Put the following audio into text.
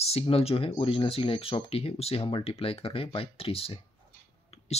Signal जो है, original signal x of t है, उसे हम मल्टीप्लाई कर रहे हैं बाय 3 से। तो इस।